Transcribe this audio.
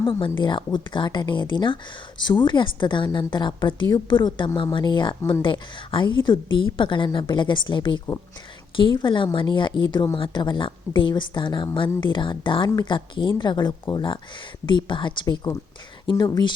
ಮಂದಿರ ಉದ್ಘಾಟನೆಯ ದಿನ ಸೂರ್ಯಾಸ್ತದ ನಂತರ ಪ್ರತಿಯೊಬ್ಬರೂ ತಮ್ಮ ಮನೆಯ ಮುಂದೆ 5 ದೀಪಗಳನ್ನು ಬೆಳಗಿಸಲೇಬೇಕು. ಕೇವಲ ಮನೆಯ ಎದುರು ಮಾತ್ರವಲ್ಲ, ದೇವಸ್ಥಾನ, ಮಂದಿರ, ಧಾರ್ಮಿಕ ಕೇಂದ್ರಗಳು ಕೂಡ ದೀಪ ಹಚ್ಚಬೇಕು. ಇನ್ನು.